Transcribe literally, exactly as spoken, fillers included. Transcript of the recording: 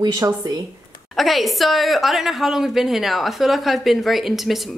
We shall see. Okay, so I don't know how long we've been here now. I feel like I've been very intermittent.